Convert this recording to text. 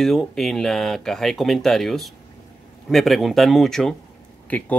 En la caja de comentarios me preguntan mucho que